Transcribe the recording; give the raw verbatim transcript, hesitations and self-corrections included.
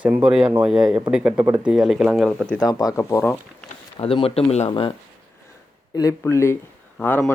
செம்பொறியா நோயை எப்படி கட்டுப்படுத்தி அழிக்கலாங்கிறத பற்றி தான் பார்க்க போகிறோம். அது மட்டும் இல்லாமல் இலைப்புள்ளி ஆரம்ப.